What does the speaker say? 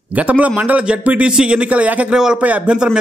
గతంలో మండల జడ్పీటీసీ ఎన్నికల ఏకగ్రీవాలపై అభ్యంతరం.